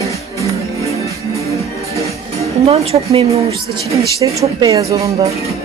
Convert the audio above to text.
Bundan çok memnunmuş Seçil'in dişleri çok beyaz onun da.